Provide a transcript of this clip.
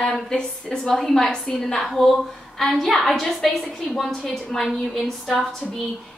This as well you might have seen in that haul. And yeah, I just basically wanted my new in stuff to be